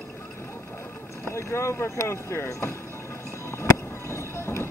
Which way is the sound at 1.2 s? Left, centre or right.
Left.